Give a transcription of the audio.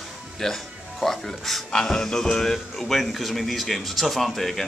Yeah, quite happy with it. And another win, because I mean these games are tough, aren't they?